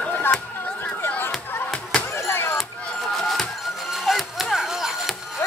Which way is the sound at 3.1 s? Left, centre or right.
Centre.